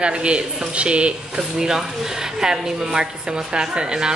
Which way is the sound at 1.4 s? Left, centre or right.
Centre.